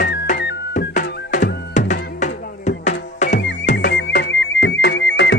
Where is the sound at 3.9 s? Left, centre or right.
Left.